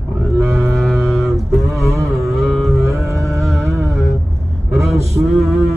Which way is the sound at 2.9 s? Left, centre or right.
Right.